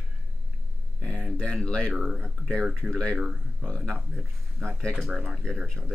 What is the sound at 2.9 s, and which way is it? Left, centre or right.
Speech, centre.